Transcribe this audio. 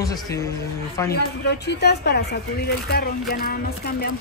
Fanny. Las brochitas para sacudir el carro ya nada más cambian.